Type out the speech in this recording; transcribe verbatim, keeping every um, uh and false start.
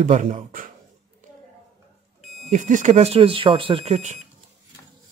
Burn out. If this capacitor is short circuit,